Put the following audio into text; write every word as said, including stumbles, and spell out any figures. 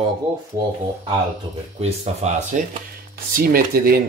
Fuoco, fuoco alto per questa fase, si mette dentro.